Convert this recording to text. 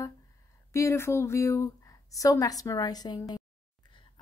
Beautiful view, so mesmerizing.